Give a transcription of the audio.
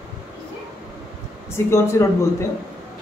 इसे कौन सी रोड बोलते हैं?